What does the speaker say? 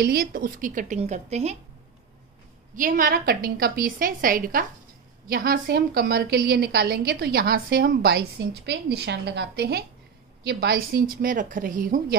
लिए, तो उसकी कटिंग करते हैं। ये हमारा कटिंग का पीस है साइड का। यहाँ से हम कमर के लिए निकालेंगे तो यहाँ से हम 22 इंच पे निशान लगाते हैं। ये 22 इंच में रख रही हूँ।